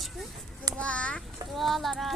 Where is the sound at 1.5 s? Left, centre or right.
Centre.